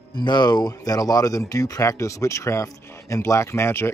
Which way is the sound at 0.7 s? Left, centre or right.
Left.